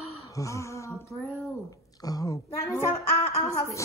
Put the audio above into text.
Oh, brill. Oh. That means I'll have.